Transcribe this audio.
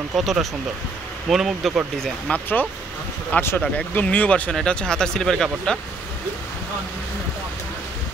কতটা সুন্দর মনোমুগ্ধকর ডিজাইন, মাত্র 800 টাকা, একদম নিউ ভার্সন। এটা হচ্ছে হাতার স্লিভের কাপড়টা।